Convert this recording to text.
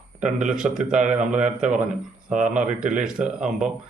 2 ലക്ഷത്തിൽ താഴെ നമ്മൾ നേരത്തെ പറഞ്ഞു, സാധാരണ റീറ്റെയിലേഴ്സ് ആകുമ്പം.